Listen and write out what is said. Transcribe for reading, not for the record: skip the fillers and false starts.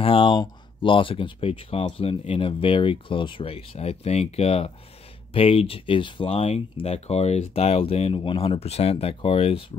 Howe lost against Paige Coughlin in a very close race. I think Paige is flying. That car is dialed in 100%. That car is